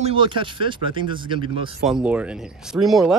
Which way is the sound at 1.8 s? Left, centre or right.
Centre.